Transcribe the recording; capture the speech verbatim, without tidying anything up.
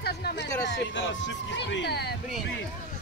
I teraz szybko. I teraz szybki sprint. Sprint.